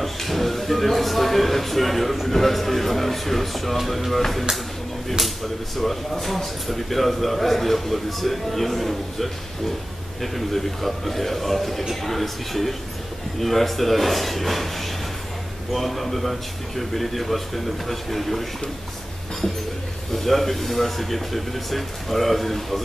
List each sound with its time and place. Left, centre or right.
0.0 s speech: centre
5.8 s speech: centre
15.7 s speech: centre
20.2 s speech: centre